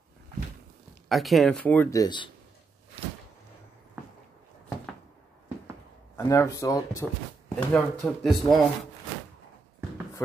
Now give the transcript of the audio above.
I can't afford this. I never saw it never took this long.